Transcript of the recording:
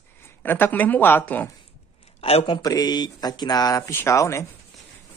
Ela tá com o mesmo Athlon. Aí eu comprei aqui na Pichau, né?